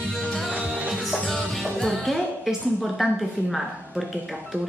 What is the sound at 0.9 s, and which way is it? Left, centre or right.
Music, centre.